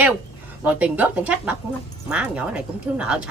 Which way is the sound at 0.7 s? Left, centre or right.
Centre.